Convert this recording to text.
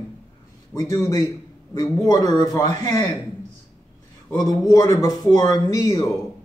We do the water of our hands, or the water before a meal.